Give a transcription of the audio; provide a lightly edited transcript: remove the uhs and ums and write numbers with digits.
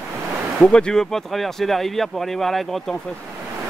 Pourquoi tu veux pas traverser la rivière pour aller voir la grotte en face?